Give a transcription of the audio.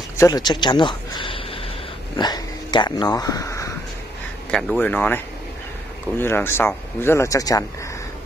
Rất là chắc chắn rồi. Đây, cản nó, cản đuôi nó này, cũng như là sau cũng rất là chắc chắn.